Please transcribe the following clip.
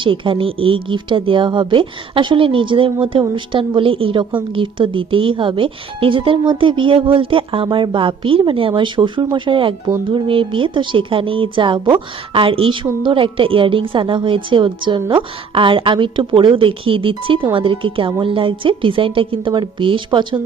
সেখানে এই গিফটটা দেওয়া হবে। আসলে নিজেদের মধ্যে অনুষ্ঠান বলে এইরকম গিফট তো দিতেই হবে। নিজেদের মধ্যে বিয়ে বলতে আমার বাপির, মানে আমার শ্বশুর মশাইয়ের এক বন্ধুর মেয়ের বিয়ে, তো সেখানেই যাব। আর এই সুন্দর একটা ইয়াররিংস আনা হয়েছে ওর জন্য, আর আমি একটু পরেও দেখিয়ে দিচ্ছি তোমাদেরকে কেমন লাগছে। ডিজাইনটা কিন্তু আমার বেশ পছন্দ।